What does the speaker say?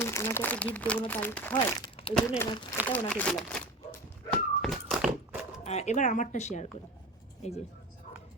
ওনাকে একটা গিফট দেবো না তাই হয়, ওই জন্য এটা ওনাকে দিলাম। আর এবার আমারটা শেয়ার করি। এই যে।